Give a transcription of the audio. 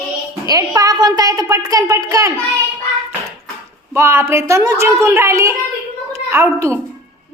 Eight पहा कोणता आहे तो, पटकन पटकन. बापरे, तनू जिंकून राहिली. आउट तू.